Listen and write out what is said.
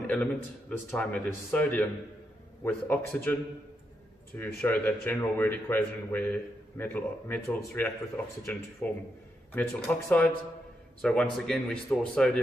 Element, this time it is sodium with oxygen, to show that general word equation where metals react with oxygen to form metal oxides. So once again, we store sodium.